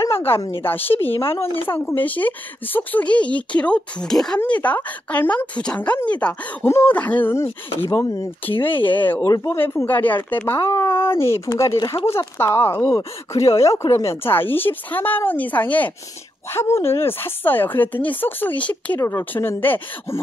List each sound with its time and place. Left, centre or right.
0.0 s a sound: left
0.6 s speech: left; by 4.4 s centre
4.5 s speech: centre
6.6 s speech: left
6.9 s speech: centre
7.3 s speech: left
8.6 s speech: left
9.4 s speech: left
9.8 s speech: left
12.8 s speech: left
14.2 s speech: left
16.5 s speech: left; by 18.9 s centre
18.9 s speech: left
19.3 s speech: left